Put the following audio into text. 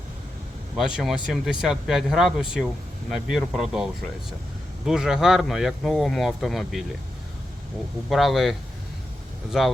Бачимо 75 градусів, набір продовжується. Дуже гарно, як в новому автомобілі. Убрали.